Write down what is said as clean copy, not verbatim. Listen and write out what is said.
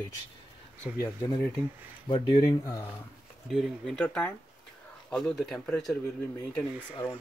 So we are generating, but during winter time, although the temperature will be maintaining around.